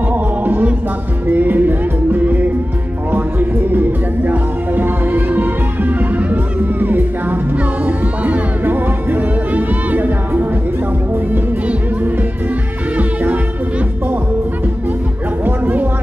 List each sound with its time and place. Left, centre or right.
0.1 s music: right
11.6 s music: right
15.4 s a sound: right